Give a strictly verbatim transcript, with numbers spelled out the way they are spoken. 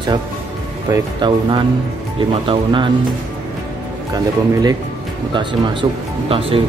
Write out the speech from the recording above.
Baik tahunan, lima tahunan, ganti pemilik, mutasi masuk, mutasi.